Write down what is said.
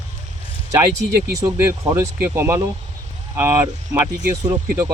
চাইছি যে কৃষকদের খরচকে কমানো আর মাটিকে সুরক্ষিত।